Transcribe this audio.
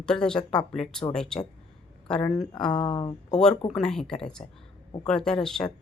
तर त्याच्यात पापलेट सोडायच्यात, कारण ओव्हरकुक नाही करायचं आहे. उकळत्या रश्श्यात.